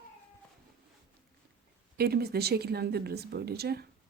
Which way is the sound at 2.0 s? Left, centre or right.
Right.